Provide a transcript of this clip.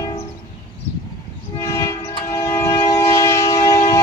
(no speech)